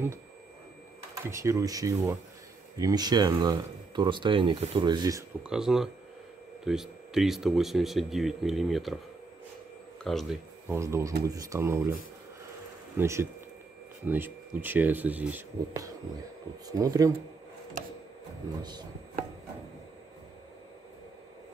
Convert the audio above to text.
Фиксирующий его. Перемещаем на то расстояние, которое здесь вот указано, то есть 389 миллиметров. Каждый нож должен быть установлен. Значит, получается здесь вот мы тут смотрим. У нас.